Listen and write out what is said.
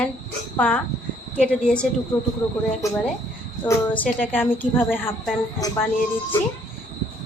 পা কেটে দিয়েছে টুকরো টুকরো করে একেবারে। তো সেটাকে আমি কিভাবে হাফ প্যান্ট বানিয়ে দিচ্ছি।